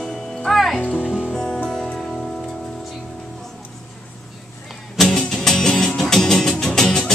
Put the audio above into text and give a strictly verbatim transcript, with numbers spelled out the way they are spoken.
All right.